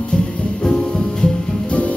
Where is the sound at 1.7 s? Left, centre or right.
Left.